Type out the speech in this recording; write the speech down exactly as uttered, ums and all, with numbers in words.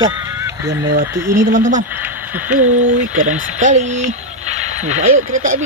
Ya, dia melewati ini teman-teman. Wuih, keren sekali. Uh, ayo kereta api.